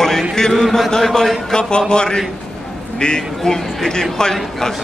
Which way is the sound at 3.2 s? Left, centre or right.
Centre.